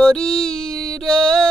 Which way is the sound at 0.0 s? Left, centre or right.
Centre.